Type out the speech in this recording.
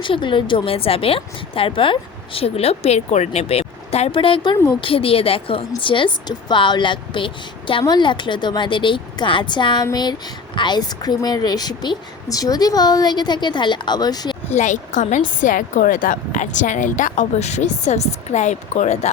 সেগুলো জমে যাবে, তারপর সেগুলো বের করে নেবে। তারপরে একবার মুখে দিয়ে দেখো, জাস্ট ওয়াও লাগবে। কেমন লাগলো তোমাদের এই কাঁচা আমের আইসক্রিমের রেসিপি? যদি ভালো লেগে থাকে তাহলে অবশ্যই like, comment, share করে দাও, আর চ্যানেলটা অবশ্যই সাবস্ক্রাইব করে দাও।